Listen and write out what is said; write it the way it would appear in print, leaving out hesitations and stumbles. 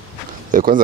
Kwanza.